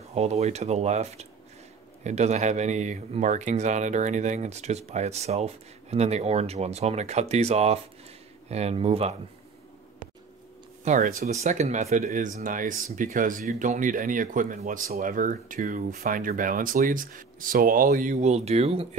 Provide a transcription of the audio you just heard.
all the way to the left. It doesn't have any markings on it or anything. It's just by itself. And then the orange one. So I'm going to cut these off and move on. Alright, so the second method is nice because you don't need any equipment whatsoever to find your balance leads. So all you will do